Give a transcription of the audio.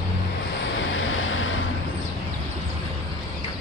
(no speech)